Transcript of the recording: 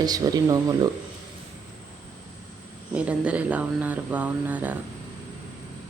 ఈశ్వరి నోములు. మీరందరూ ఎలా ఉన్నారు? బాగున్నారా?